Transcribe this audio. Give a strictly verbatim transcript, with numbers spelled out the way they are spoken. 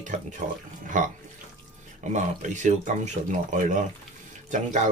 芹菜嚇，咁啊俾少甘筍落去啦，增加。